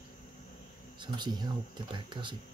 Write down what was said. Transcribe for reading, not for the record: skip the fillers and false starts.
3 4 5 6 7 8 9 10